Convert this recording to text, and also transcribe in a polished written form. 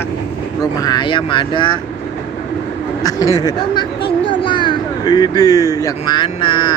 Rumah ayam ada. Rumah Kenjola. Ini yang mana?